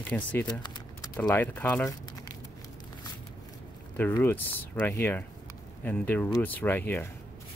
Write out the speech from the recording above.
You can see the light color, the roots right here, and the roots right here.